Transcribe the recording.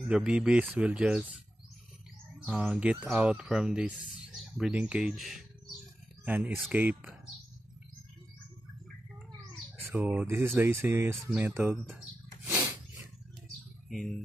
The babies will just get out from this breeding cage and escape. So this is the easiest method in.